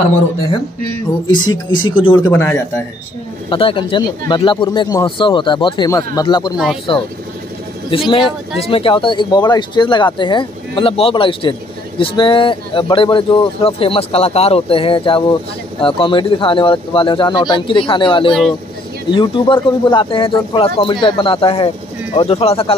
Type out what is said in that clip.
Armour होते हैं वो इसी को जोड़ के बनाया जाता है। पता है कंचन, बदलापुर में एक महोत्सव होता है बहुत फेमस, बदलापुर महोत्सव, जिसमें क्या होता है, एक बहुत बड़ा स्टेज लगाते हैं, मतलब बहुत बड़ा स्टेज जिसमें बड़े बड़े जो थोड़ा फेमस कलाकार होते हैं, चाहे वो कॉमेडी दिखाने वाले हो, चाहे नौटंकी दिखाने वाले हो, यूट्यूबर को भी बुलाते हैं जो थोड़ा कॉमेडी टाइप बनाता है और जो थोड़ा सा।